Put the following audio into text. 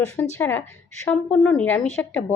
রসুন ছাড়া সম্পূর্ণ নিরামিষ একটা।